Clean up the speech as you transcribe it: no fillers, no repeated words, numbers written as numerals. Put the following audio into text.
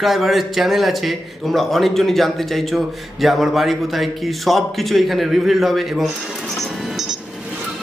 সাবস্ক্রাইবারের channel আছে। তোমরা অনেকজনই জানতে চাইছো যে আমার বাড়ি কোথায়, কি সব কিছু এখানে রিভিলড হবে এবং।